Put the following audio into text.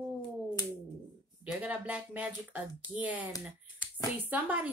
They're gonna black magic again. See, somebody.